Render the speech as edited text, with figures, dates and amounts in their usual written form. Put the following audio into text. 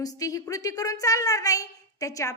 नुसती ही कृती करून चालणार नाही, त्याच्या.